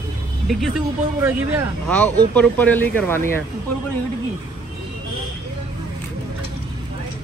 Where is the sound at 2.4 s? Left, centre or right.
Centre.